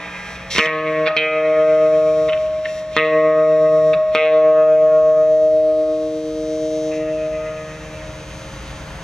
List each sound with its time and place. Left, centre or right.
0.5 s music: left